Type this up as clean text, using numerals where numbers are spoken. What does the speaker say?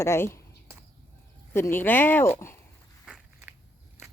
ใด ขึ้นอีกแล้ว